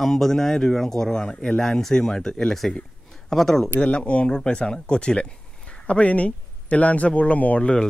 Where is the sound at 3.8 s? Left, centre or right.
Left.